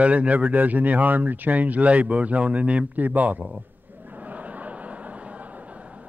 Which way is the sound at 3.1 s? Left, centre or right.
Right.